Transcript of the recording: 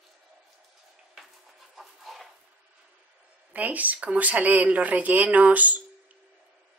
¿Veis cómo salen los rellenos?